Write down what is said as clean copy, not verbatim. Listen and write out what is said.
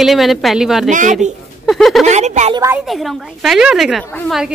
लिए मैंने पहली बार देखे। मैं भी पहली बार ही देख रहा हूँ। पहली बार देख रहा। मार्केट।